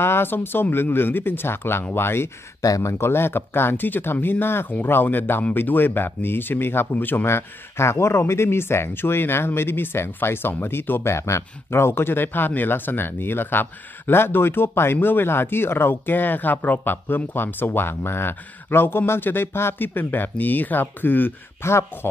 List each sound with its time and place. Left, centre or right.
0.0 s speech: left
2.6 s speech: left